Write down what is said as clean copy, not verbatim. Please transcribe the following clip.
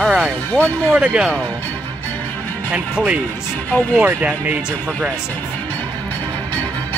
All right, one more to go. And please, award that major progressive.